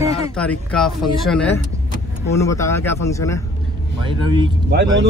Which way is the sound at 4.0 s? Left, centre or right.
Centre.